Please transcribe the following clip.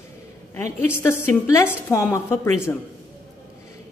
And it's the simplest form of a prism.